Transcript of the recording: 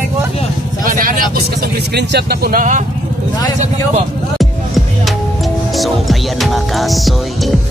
Ano ako sa katong screenshot na ko na ah. Screenshot na ko ba? So ayan mga kasoy.